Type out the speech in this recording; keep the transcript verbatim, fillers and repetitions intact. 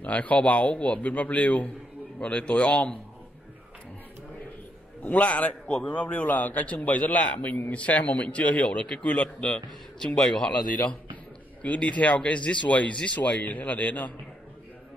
Đấy, kho báu của bê em vê vào đây tối om. Cũng lạ đấy, của bê em vê là cái trưng bày rất lạ, mình xem mà mình chưa hiểu được cái quy luật uh, trưng bày của họ là gì đâu. Cứ đi theo cái this way, this way thế là đến thôi.